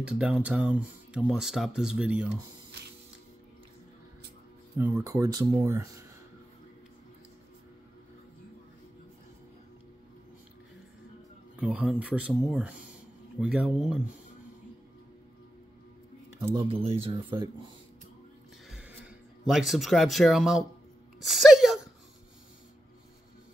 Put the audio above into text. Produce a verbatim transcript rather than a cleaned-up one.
To downtown. I'm gonna stop this video. I'm gonna record some more. Go hunting for some more. We got one. I love the laser effect. Like, subscribe, share. I'm out. See ya.